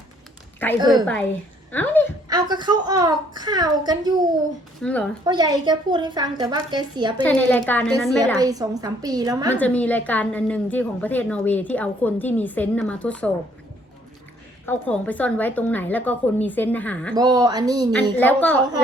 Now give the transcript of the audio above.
ใครเคยไป เอ้านี่ เอาก็เขาออกข่าวกันอยู่ เหรอ พ่อใหญ่แกพูดให้ฟังแต่ว่าแกเสียไป ใช่ในรายการอันนั้นไหมล่ะ แกเสียไป2-3 ปีแล้วมั้ง มันจะมีรายการอันหนึ่งที่ของประเทศนอร์เวย์ที่เอาคนที่มี sense น่ะมาทดสอบ เอาของไปซ่อนไว้ตรงไหนแล้วก็คนมี sense นะหา บออันนี้นี่ แล้วก็ เขา